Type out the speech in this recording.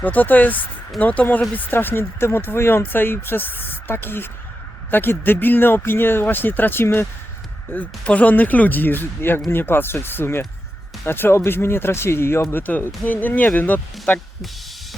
No to to jest, no to może być strasznie demotywujące i przez takie debilne opinie właśnie tracimy porządnych ludzi, jakby nie patrzeć w sumie. Znaczy, obyśmy nie tracili i oby to, nie wiem, no tak.